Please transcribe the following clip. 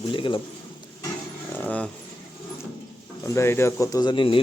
ভুলে গেলাম। আমরা এটা কত জানি।